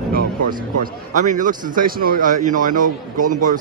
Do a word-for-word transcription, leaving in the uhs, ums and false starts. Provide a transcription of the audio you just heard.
No, of course, of course. I mean, it looks sensational. Uh, you know, I know Golden Boy was.